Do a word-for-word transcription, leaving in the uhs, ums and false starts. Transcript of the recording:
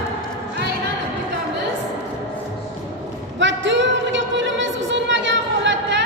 Aylanib o'tamiz va to'g'riga qo'limiz uzilmagan holatda.